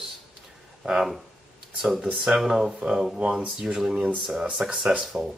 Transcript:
So the Seven of Wands usually means successful.